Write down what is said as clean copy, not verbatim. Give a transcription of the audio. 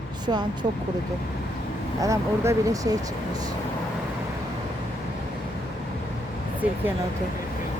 Şu an çok kurudu. Adam orada bile şey çıkmış. Sirken otu.